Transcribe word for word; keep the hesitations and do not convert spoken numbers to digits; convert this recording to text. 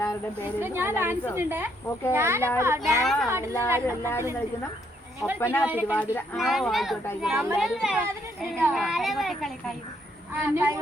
എല്ലാവരുടെയും പേര് ഞാൻ ഡാൻസിനുണ്ട്. ഓക്കെ, എല്ലാവരും ആ എല്ലാവരും എല്ലാവരും കളിക്കണം. ഒപ്പന, തിരുവാതിര. ആ, ആയിക്കോട്ടെ ആയിക്കോട്ടെ, എല്ലാവരും.